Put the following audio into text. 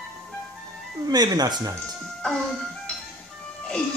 Maybe not tonight.